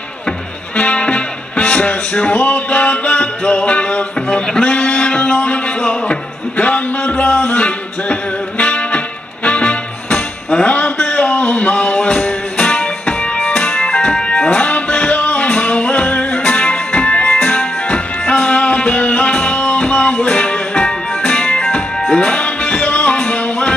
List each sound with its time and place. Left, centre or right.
0.7 s music: left
4.6 s a sound: left
13.6 s music: left